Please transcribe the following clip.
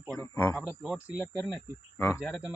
પડો. આપણે plot select કરી નાખી. જ્યારે તમે.